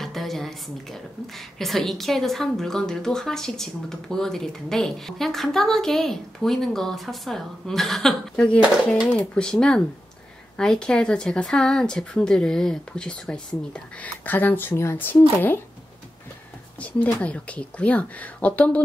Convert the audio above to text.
갔다 오지 않았습니까, 여러분? 그래서 이케아에서 산 물건들도 하나씩 지금부터 보여드릴 텐데 그냥 간단하게 보이는 거 샀어요. 여기 이렇게 보시면 아이케아에서 제가 산 제품들을 보실 수가 있습니다. 가장 중요한 침대가 이렇게 있고요. 어떤